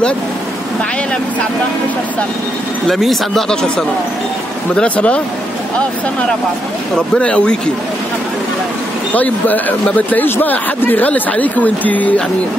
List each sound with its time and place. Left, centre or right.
2.9 s speech: centre
7.2 s speech: centre
9.1 s speech: left